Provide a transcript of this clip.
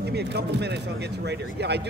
Give me a couple minutes, I'll get you right here. Yeah, I do.